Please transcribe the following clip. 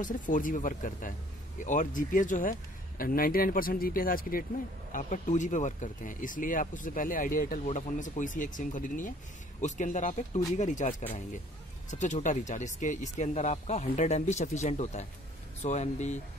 सिर्फ 4G पे work करता है। और GPS जो है 99% GPS आज की डेट में आपका 2G पे वर्क करते हैं। इसलिए आपको सबसे पहले आइडिया, एयरटेल, वोडाफोन में से कोई सी एक सिम खरीदनी है, उसके अंदर आप एक 2G का रिचार्ज कराएंगे, सबसे छोटा रिचार्ज। इसके अंदर आपका 100 MB sufficient होता है, 100 MB।